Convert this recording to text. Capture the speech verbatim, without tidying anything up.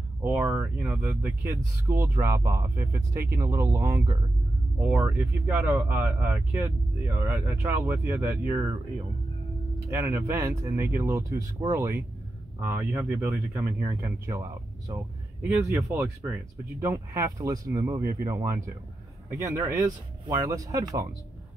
Or, you know, the, the kids' school drop-off, if it's taking a little longer, or if you've got a, a, a kid, you know, a, a child with you that you're, you know, at an event and they get a little too squirrely, uh, you have the ability to come in here and kind of chill out. So it gives you a full experience, but you don't have to listen to the movie if you don't want to. Again, there is wireless headphones.